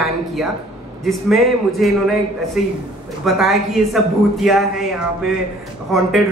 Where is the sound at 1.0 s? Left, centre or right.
Centre.